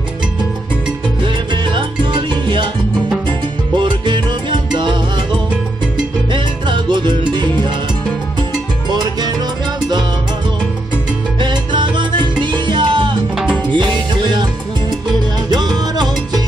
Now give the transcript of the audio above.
De melancolía, porque no me han dado el trago del día, porque no me han dado el trago del día. ¿Quién será que no quiere a Lloro.